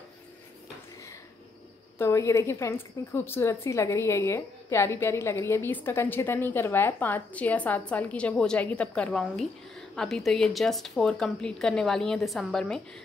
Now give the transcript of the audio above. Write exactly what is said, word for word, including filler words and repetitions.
तो ये देखिए फ्रेंड्स, कितनी खूबसूरत सी लग रही है ये, प्यारी प्यारी लग रही है। अभी इसका कंछेदा नहीं करवाया, पाँच या सात साल की जब हो जाएगी तब करवाऊंगी। अभी तो ये just four complete करने वाली हैं दिसंबर में।